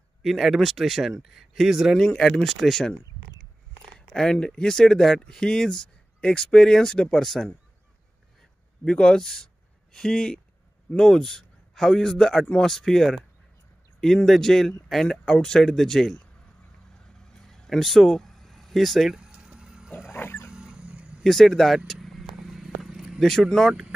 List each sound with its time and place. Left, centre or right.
0.2 s speech: centre
2.0 s speech: centre
4.1 s speech: centre
8.8 s a man's voice: centre
17.5 s a sound: centre
19.1 s a sound: centre
20.1 s wild animals: left
20.5 s vehicle: centre
21.2 s vehicle: centre
23.6 s speech: centre